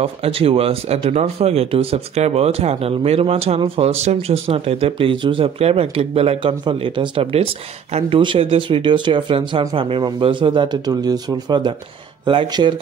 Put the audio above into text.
Of Achievers and do not forget to subscribe our channel. మీరు మా channel first time చూసినట్టయితే please do subscribe and click bell icon for latest updates and do share this videos to your friends and family members so that it will useful for them. Like, share.